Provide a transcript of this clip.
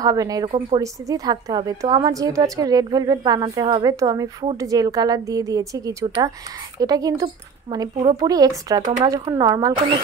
হবে না, এরকম পরিস্থিতি থাকতে হবে। তো আমার যেহেতু আজকে রেড ভেলভেট বানাতে হবে, তো আমি food jail colour দিয়ে দিয়েছি কিছুটা। এটা কিন্তু মানে পুরোপুরি এক্সট্রা। তোমরা যখন নর্মাল কোনো